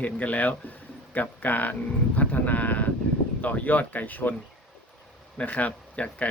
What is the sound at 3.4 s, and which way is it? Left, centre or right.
Speech, left.